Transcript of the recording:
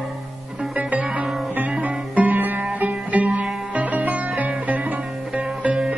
(no speech)